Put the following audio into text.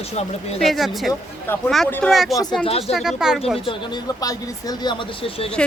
আমরা পেয়ে যাচ্ছেন। মাত্র 150 টাকা পার গজ। কারণ এগুলো পাইকারি সেল দিয়ে আমাদের শেষ হয়ে গেছে।